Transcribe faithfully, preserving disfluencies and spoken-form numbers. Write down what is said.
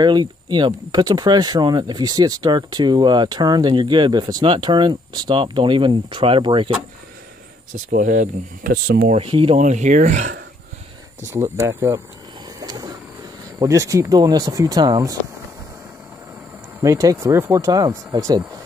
Barely, you know, put some pressure on it. If you see it start to uh, turn, then you're good. But if it's not turning, stop. Don't even try to break it. Let's just go ahead and put some more heat on it here. Just look back up. We'll just keep doing this a few times. It may take three or four times. Like I said,